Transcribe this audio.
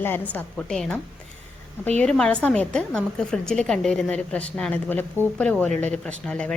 എല്ലാവരും സപ്പോർട്ട് ചെയ്യണം. അപ്പോൾ ഈ ഒരു മഴ സമയത്ത് നമുക്ക് ഫ്രിഡ്ജിൽ കണ്ടുവരുന്ന ഒരു പ്രശ്നമാണ് ഇതുപോലെ പൂപ്പൽ പോലുള്ളൊരു പ്രശ്നമല്ലേ.